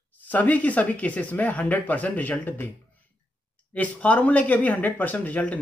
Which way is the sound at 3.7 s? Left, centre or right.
Left.